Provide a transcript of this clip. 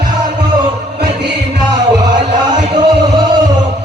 গো, মদিনাওয়ালা গো।